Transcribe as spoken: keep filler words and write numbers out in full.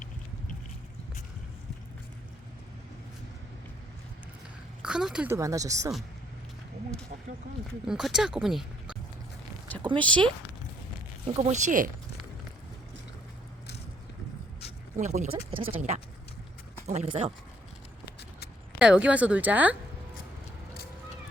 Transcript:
큰 호텔도 많아졌어. 어머, 이거 걷기 할까? 응, 걷자, 꼬문이. 자, 꼬문씨, 꼬문씨. 꼬문이 걷고 있는 이곳은 대천 해수욕장입니다. 너무 많이 변했어요. 자, 여기 와서 놀자.